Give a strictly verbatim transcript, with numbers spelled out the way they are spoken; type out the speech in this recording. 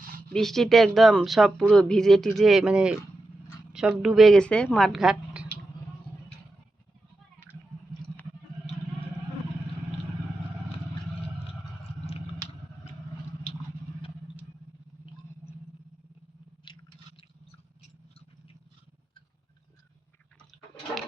বৃষ্টিতে একদম সব পুরো ভিজে টিজে মানে সব ডুবে গেছে মাঠঘাট।